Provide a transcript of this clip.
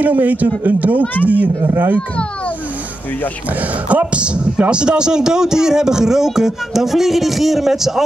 Kilometer een dood dier ruiken. Haps! Nou, als ze dan zo'n dood dier hebben geroken, dan vliegen die gieren met z'n allen.